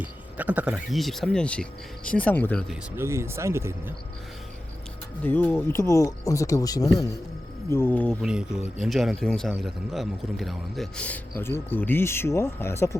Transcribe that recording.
따끈따끈한 23년식 신상 모델로 되어 있습니다. 여기 사인도 되어 있네요. 근데 요 유튜브 검색해 보시면은 요 분이 그 연주하는 동영상이라든가 뭐 그런 게 나오는데 아주 그 reissue와 서프.